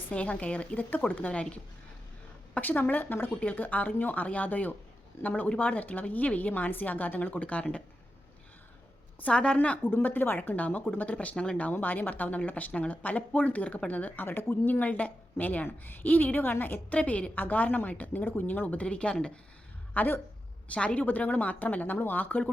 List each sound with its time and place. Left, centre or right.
0.1 s a woman's voice: left
1.3 s a woman's voice: left
2.6 s a woman's voice: left
9.2 s a woman's voice: centre
9.6 s a woman's voice: left
9.8 s a woman's voice: left
11.7 s a woman's voice: left
16.9 s a woman's voice: left
17.3 s a woman's voice: left
19.9 s speech: left
20.7 s a woman's voice: left
21.0 s a woman's voice: left